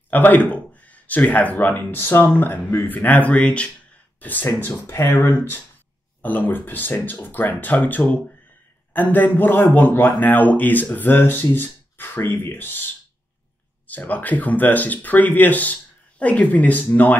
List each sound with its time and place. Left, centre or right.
0.1 s speech: left